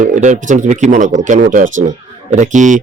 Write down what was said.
এটার পিছনে তুমি কি মনে করো, কেন ওটা আসছে না? এটা কি?